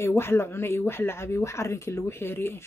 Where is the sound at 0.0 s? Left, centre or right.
Left.